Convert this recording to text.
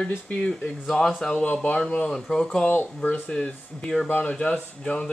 Dispute, Exhaust, LOL Barnwell, and Procol versus B. Urbano Just, Jones.